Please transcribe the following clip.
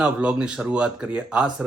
વ્લોગની શરૂઆત કરીએ આ.